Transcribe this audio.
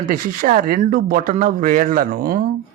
అంటే శిష్య, రెండు బొటన వ్రేళ్లను.